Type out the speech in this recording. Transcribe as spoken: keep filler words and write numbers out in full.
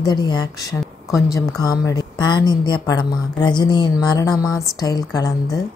அதிரடி ஆக்ஷன், கொஞ்சம் comedy, pan India படமாக ரஜினியின் மரணமாஸ் ஸ்டைல் கலந்து.